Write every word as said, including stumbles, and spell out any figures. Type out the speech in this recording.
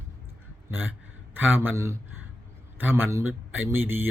นะถ้ามัน ถ้ามันไอ้ไม่ดี